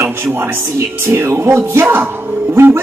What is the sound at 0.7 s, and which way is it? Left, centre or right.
Speech, right.